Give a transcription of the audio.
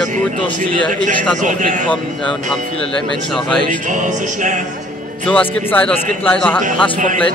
Gut durch die Innenstadt auch gekommen und haben viele Menschen erreicht. Sowas gibt es leider, es gibt leider Hassverblendung.